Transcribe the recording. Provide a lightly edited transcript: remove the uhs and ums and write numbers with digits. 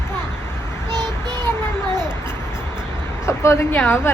അപ്പോൾ അത് ഞാൻ.